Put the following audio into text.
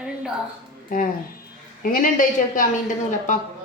എങ്ങനെയുണ്ട് ചോക്ക് അമീന്റെ നൂലപ്പം?